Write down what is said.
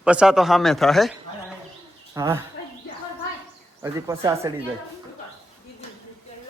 પસા તો સામે થાય. હા, હજી પસા ચડી જાય.